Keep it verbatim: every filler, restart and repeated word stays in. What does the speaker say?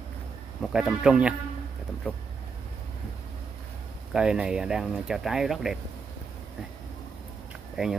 Một cây tầm trung nha, cây tầm trung. Cây này đang cho trái rất đẹp. Đây, những